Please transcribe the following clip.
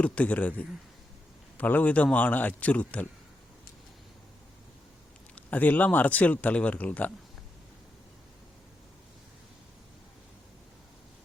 அச்சுறுத்துகிறது. பலவிதமான அச்சுறுத்தல். அது எல்லாம் அரசியல் தலைவர்கள்தான்.